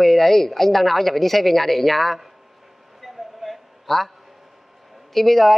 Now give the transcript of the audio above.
Về đấy, anh đằng nào anh chả phải đi xe về nhà để nhà. Hả? Thì bây giờ.